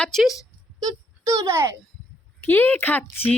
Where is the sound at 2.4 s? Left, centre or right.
Left.